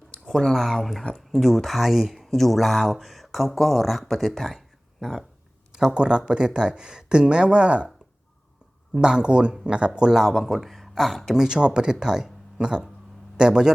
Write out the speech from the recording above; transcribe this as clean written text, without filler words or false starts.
คนลาวนะครับ อยู่ไทยอยู่ลาวเขาก็รักประเทศไทยนะครับ เขาก็รักประเทศไทย ถึงแม้ว่า บางคนนะครับ คนลาวบางคนอาจจะไม่ชอบประเทศไทยนะครับ แต่บ่าวยอด